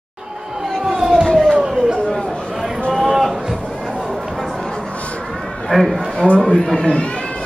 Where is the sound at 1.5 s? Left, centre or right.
Centre.